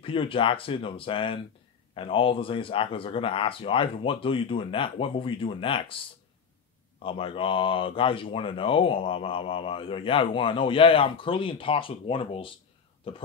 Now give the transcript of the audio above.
Peter Jackson, you know what I'm saying, and all those things actors are gonna ask you, Ivan, what do you doing next? What movie you doing next? I'm like, guys, you want to know? Yeah, we want to know. Yeah, I'm currently in talks with Warner Bros. To